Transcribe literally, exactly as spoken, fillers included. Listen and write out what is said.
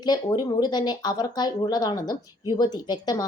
ഒരു മുറി തന്നെ അവർക്കായി ഉള്ളതാണെന്നും യുവതി വ്യക്തമാക്കി.